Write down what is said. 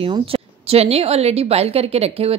हूँ। चने already boil करके रखे हुए।